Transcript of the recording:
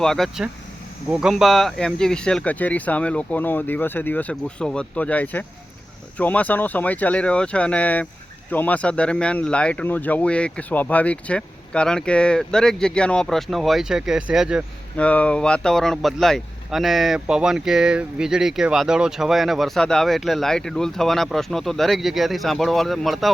સ્વાગત છે. ઘોઘંબા એમજીવીસીએલ કચેરી સામે લોકોનો દિવસે દિવસે ગુસ્સો વધતો જાય છે. ચોમાસાનો સમય ચાલી રહ્યો છે અને ચોમાસા દરમિયાન લાઇટનું જવું એ એક સ્વાભાવિક છે, કારણ કે દરેક જગ્યાનો આ પ્રશ્ન હોય છે કે સહેજ વાતાવરણ બદલાય અને પવન કે વીજળી કે વાદળો છવાય અને વરસાદ આવે એટલે લાઇટ ડૂલ થવાના પ્રશ્નો તો દરેક જગ્યાએથી સાંભળવા મળતા.